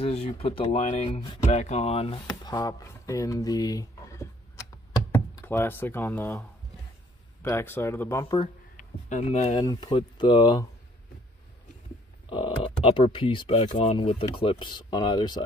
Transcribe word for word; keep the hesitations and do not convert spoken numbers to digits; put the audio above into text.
As you put the lining back on, pop in the plastic on the back side of the bumper, and then put the uh, upper piece back on with the clips on either side.